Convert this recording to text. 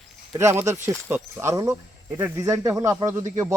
এটা আমাদের শেষ তথ্য। আর হলো এটা ডিজাইনটা হলো আপনারা যদি কেউ